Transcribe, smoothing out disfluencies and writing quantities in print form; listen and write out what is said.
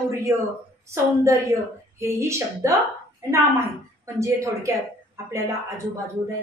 शौर्य, सौंदर्य हेही शब्द नाम आहेत. म्हणजे थोडक्यात आपल्याला आजूबाजूला.